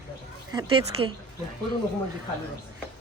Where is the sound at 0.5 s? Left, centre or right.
Centre.